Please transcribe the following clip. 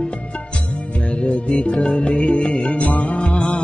වැරදි කළේ මා.